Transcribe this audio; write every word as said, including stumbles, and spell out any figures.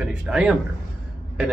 Finished diameter. And